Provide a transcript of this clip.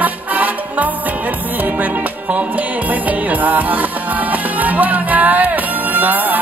น้องจึงเห็นพี่เป็นของที่ไม่มีราคา ว่าไง น่า